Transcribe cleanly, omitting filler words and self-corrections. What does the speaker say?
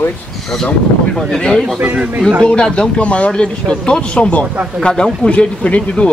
Cada um com sua qualidade, E o douradão, que é o maior deles todos. Todos são bons, cada um com um jeito diferente do outro.